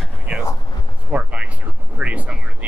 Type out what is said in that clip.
I guess sport bikes are pretty similar to the